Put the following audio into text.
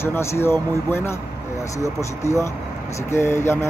Ha sido muy buena, ha sido positiva, así que ya me